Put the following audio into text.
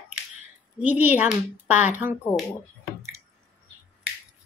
วิธีทำปาท่องโก๋